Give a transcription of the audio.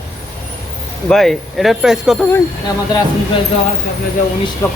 ভাই, এটার প্রাইস কত ভাই? এটা আমাদের আস্কিং প্রাইস দেওয়া আছে আপনার যে 19 লক্ষ।